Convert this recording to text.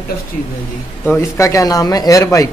Tough चीज़ है जी। तो इसका क्या नाम है? Air bike.